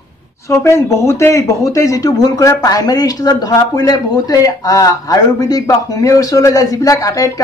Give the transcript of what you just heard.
চ' friend, বহুতেই যিটো ভুল কৰে, প্ৰাইমেৰী ষ্টেজত ধৰা পৰিলে বহুতেই আয়ুৰ্বেদিক বা হোমিঅ' ওচৰলৈ যায়, যিবিলাক আটাইতকৈ।